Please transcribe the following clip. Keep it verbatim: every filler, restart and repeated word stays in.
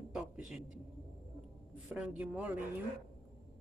Top, gente. Franguinho molinho.